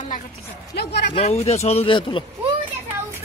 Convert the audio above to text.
ल उता छ, उता ल।